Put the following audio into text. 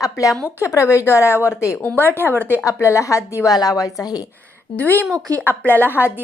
आपल्या मुख्य प्रवेशद्वारावरती, उंबरठ्यावरती आपल्याला हा दिवा लावायचा आहे. द्विमुखी आपल्याला हा.